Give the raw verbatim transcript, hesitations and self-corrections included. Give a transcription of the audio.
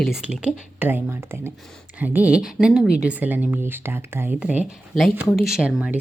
ತಿಳಿಸಲಿಕ್ಕೆ try ಮಾಡ್ತೇನೆ. ಹಾಗೆಯೇ ನನ್ನ ವೀಡಿಯೋಸ್ ಎಲ್ಲ ನಿಮಗೆ ಇಷ್ಟ ಆಗ್ತಾ ಇದ್ದರೆ ಲೈಕ್ ಕೊಡಿ, ಶೇರ್ ಮಾಡಿ.